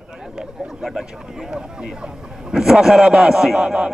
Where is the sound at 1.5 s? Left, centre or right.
Centre.